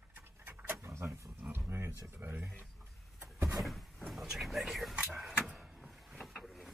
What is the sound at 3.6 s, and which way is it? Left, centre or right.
Vehicle, centre.